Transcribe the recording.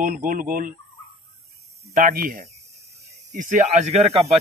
गोल गोल गोल दागी है। इसे अजगर का।